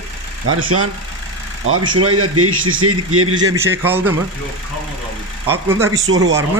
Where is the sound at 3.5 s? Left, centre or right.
Centre.